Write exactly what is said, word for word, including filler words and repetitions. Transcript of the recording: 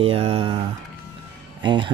E hai.